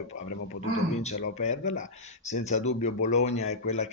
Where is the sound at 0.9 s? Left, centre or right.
Left.